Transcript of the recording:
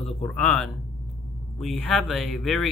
The Quran, we have a very